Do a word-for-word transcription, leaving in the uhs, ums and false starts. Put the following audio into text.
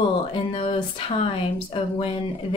In those times of when